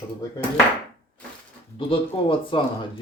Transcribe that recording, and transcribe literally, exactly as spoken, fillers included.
Що тут таке є? Додаткова цанга.